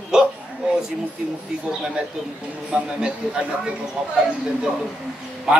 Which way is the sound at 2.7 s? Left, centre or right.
Centre.